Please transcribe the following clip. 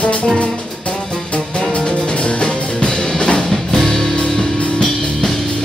(no speech)